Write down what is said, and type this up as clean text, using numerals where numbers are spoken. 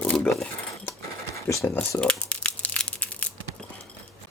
Ulubiony. Pyszny na.